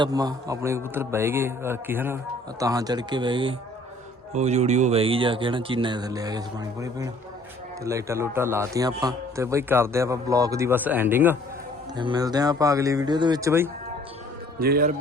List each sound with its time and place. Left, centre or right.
0.0 s a man's voice: centre
14.6 s a man's voice: right